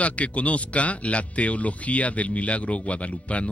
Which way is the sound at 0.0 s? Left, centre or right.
Left.